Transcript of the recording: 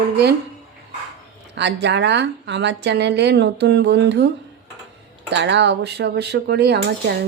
করবেন। আর যারা আমার চ্যানেলে নতুন বন্ধু, তারা অবশ্য অবশ্য করেই আমার চ্যানেল।